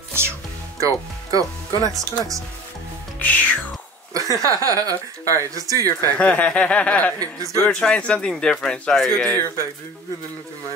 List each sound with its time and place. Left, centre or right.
0.7 s speech: right
3.2 s music: left
4.1 s speech: right
6.1 s speech: centre
7.2 s speech: right
7.6 s speech: centre